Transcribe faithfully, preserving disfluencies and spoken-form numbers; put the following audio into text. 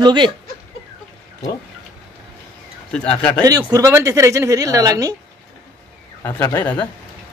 लगे हो त्यो हात काट है। फेरि यो खुर्पा पनि त्यस्तै रहेछ नि फेरि लाग्ने। हात काट है राजा।